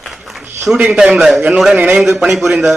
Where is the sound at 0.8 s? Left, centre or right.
Centre.